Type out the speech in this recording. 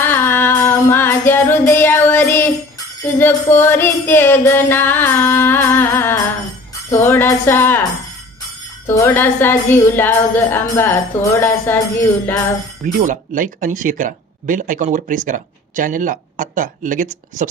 माझ्या हृदयावरी तुझ कोरी ते गना. थोडासा थोडासा जीव लाव ग आंबा, थोडासा जीव लाव. व्हिडिओला लाईक आणि शेअर करा. बेल आयकॉनवर प्रेस करा. चॅनलला आत्ता लगेच.